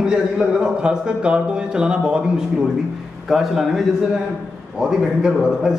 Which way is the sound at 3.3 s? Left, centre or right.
Centre.